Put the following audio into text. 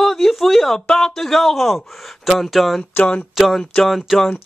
Of you three are about to go home. Dun dun dun dun dun dun.